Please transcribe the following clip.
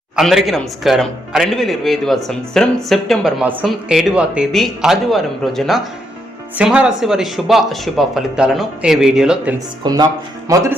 అందరికీ నమస్కారం. 2025వ సంవత్సరం సెప్టెంబర్ మాసం 7వ తేదీ ఆదివారం రోజున సింహరాశి వారి శుభ అశుభ ఫలితాలను ఈ వీడియోలో తెలుసుకుందాం. మొదటి